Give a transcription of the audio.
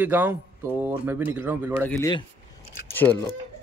गाँव तो, और मैं भी निकल रहा हूँ भीलवाड़ा के लिए। चलो।